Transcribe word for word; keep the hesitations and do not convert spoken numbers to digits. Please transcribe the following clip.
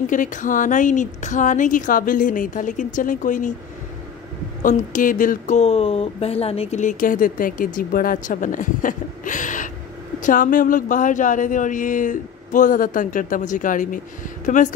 करे खाना ही नहीं, खाने के काबिल ही नहीं था। लेकिन चलें कोई नहीं, उनके दिल को बहलाने के लिए कह देते हैं कि जी बड़ा अच्छा बना है। शाम में हम लोग बाहर जा रहे थे और ये बहुत ज़्यादा तंग करता मुझे गाड़ी में। फिर मैं इसको।